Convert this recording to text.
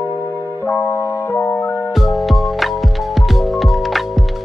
(no speech)